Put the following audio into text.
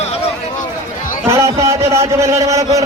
6.5 ते 10च्या बैलगाडी मालक.